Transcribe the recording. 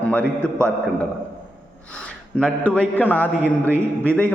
மறித்து பார்க்கின்றன. நட்டு வைக்க நாதியின்றி விதைகள்.